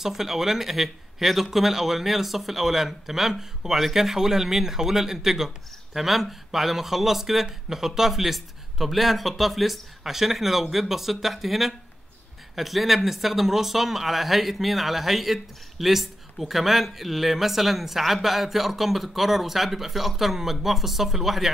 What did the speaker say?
الصف الأولاني اهي، هي دي القيمة الأولانية للصف الأولاني، تمام. وبعد كده نحولها لمين؟ نحولها ل integer، تمام. بعد ما نخلص كده نحطها في list. طب ليه هنحطها في list؟ عشان إحنا لو جيت بصيت تحت هنا هتلاقينا بنستخدم row sum على هيئة مين؟ على هيئة list. وكمان اللي مثلا ساعات بقى في أرقام بتتكرر، وساعات بيبقى في أكتر من مجموع في الصف الواحد. يعني.